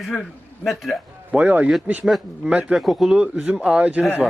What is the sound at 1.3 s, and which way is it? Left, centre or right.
Speech, right.